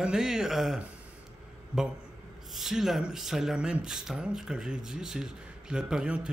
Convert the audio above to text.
Année, bon, si c'est la même distance que j'ai dit, c'est le pavillon.